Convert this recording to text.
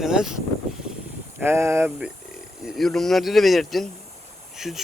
Yorumlarda da belirtin. Şu.